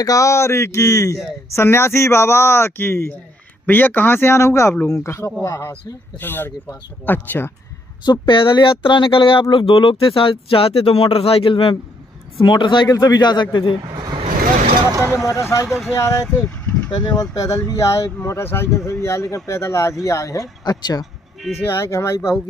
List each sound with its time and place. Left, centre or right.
0.0 s a man's voice: left
6.1 s a man's voice: left
8.0 s speech: left
12.8 s a man's voice: left
13.9 s vehicle: right
15.2 s speech: left
15.6 s speech: centre
16.0 s speech: left
16.4 s vehicle: centre
16.9 s speech: left
21.0 s music: centre
21.6 s speech: left